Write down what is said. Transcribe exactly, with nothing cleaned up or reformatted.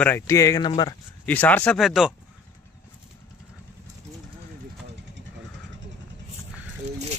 Variety है एक number. Hisar सफेद दो।